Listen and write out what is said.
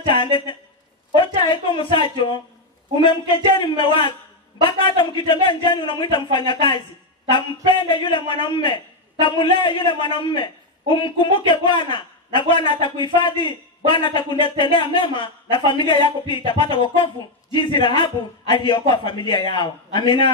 Chandete ochaete omosacha oo, umemkejeli mume wako, mpaka hata mkitembea njiani unamuita mfanyakazi. Kampende yule mwanamume, kamulee yule mwanamume, umkumbuke Bwana na Bwana atakuhifadhi, Bwana atakutendea mema, na familia yako pia itapata wokovu, jinsi Rahabu aliokoa familia yao. Amina.